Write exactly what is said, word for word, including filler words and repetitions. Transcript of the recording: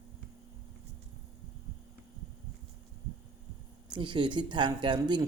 นี่คือทิศทางการวิ่ง